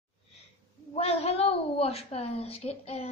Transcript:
Well, hello, Washbasket.